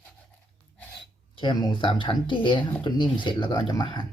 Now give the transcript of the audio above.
แช่หมูสามชั้นเจนะครับจนนิ่มเสร็จแล้วก็จะมาหั่น